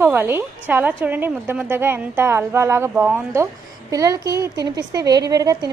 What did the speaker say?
చాలా చూడండి ముద్ద ముద్దగా ఎంత హల్వాలాగా బాగుందో. పిల్లలకి తినిపిస్తే వేడివేడిగా.